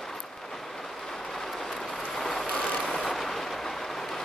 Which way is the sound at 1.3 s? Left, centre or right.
Centre.